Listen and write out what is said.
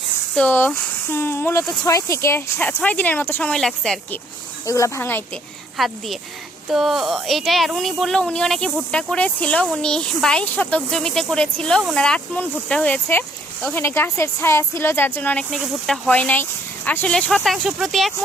তো মূলত 6 থেকে 6 দিনের মতো সময় লাগছে আর কি এগুলা ভাঙাইতে হাত দিয়ে। তো এটাই। আর উনি বললো উনিও নাকি ভুট্টা করেছিল, উনি 22 শতক জমিতে করেছিল, ওনার 8 মণ ভুট্টা হয়েছে। ওখানে গাছের ছায়া ছিল, যার জন্য অনেক নাকি ভুট্টা হয় নাই। আসলে শতাংশ প্রতি 1 মণ।